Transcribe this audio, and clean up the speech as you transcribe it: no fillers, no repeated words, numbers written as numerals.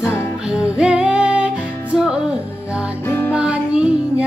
Sanqpaq ghae dzawr-eu ghaq nuima nyir